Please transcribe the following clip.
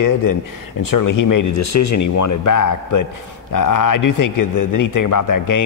And certainly he made a decision he wanted back. But I do think the neat thing about that game.